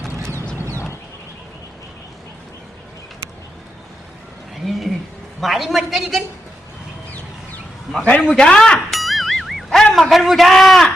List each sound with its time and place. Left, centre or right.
0.2 s a sound: right
4.6 s a sound: centre
5.4 s a man's voice: centre
8.0 s speech: centre
8.9 s music: centre
9.9 s a man's voice: centre